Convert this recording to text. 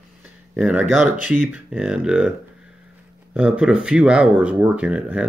And I got it cheap and put a few hours work in it.